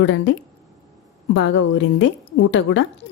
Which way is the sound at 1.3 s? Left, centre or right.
Left.